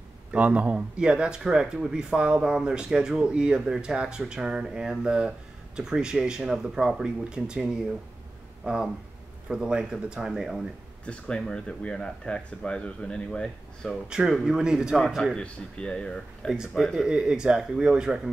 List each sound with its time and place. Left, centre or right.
0.3 s speech: right
8.6 s speech: centre
11.1 s speech: centre
14.0 s speech: centre
15.3 s speech: centre
16.7 s speech: centre